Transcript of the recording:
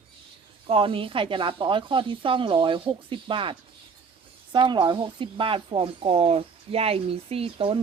กอนี้ใครจะรับป้าอ้อยข้อที่260 บาท260 บาทฟอร์มกอใหญ่มีสี่ต้น